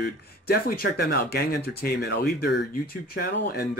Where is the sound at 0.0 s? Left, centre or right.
Left.